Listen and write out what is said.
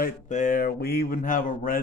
Right there. We even have a red.